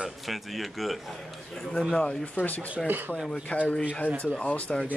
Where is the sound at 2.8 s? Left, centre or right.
Right.